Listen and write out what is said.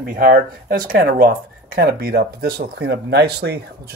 Be hard, and it's kind of rough, kind of beat up, but this will clean up nicely.